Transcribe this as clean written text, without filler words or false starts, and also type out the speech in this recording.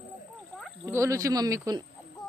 गोलूची mummy कोण?